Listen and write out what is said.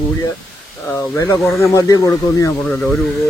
കൂടിയ വില കുറഞ്ഞ മദ്യം കൊടുക്കുമെന്ന് ഞാൻ പറഞ്ഞല്ലോ. ഒരു